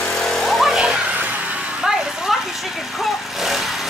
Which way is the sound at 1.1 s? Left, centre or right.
Right.